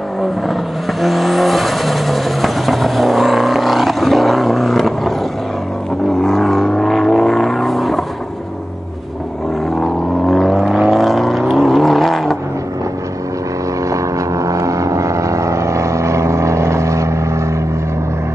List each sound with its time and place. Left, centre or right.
1.0 s vehicle: centre
6.2 s didgeridoo: centre
9.8 s vehicle: centre
13.8 s vehicle: right